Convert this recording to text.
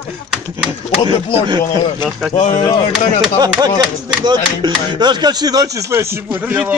Ode blok, ono, Znaš kad će se Ono, Grega tamo Kad će ti doći? Znaš kad će ti doći sledeći put? Drži ti.